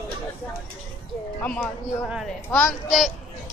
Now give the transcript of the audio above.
Vamos a un elefante.